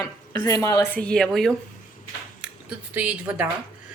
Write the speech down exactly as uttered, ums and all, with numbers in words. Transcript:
Займалася Євою. Тут стоїть вода.